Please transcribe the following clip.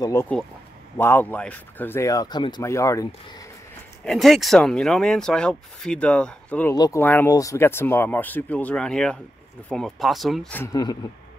The local wildlife, because they come into my yard and take some, you know, man. So I help feed the little local animals. We got some marsupials around here in the form of possums.